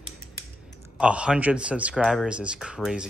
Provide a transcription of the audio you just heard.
100 subscribers is crazy.